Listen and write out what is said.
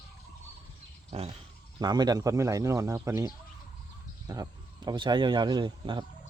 น้ำไม่ดันควันไม่ไหลแน่นอนนะครับคันนี้ นะครับ เอาไปใช้ยาวๆได้เลยนะครับ